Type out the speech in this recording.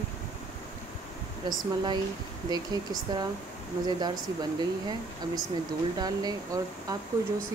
रसमलाई देखें किस तरह मज़ेदार सी बन गई है। अब इसमें दूध डाल लें और आपको जो सी।